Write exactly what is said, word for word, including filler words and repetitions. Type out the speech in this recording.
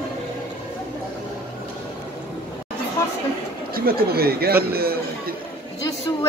كيما تبغي كاع. Je souhaite.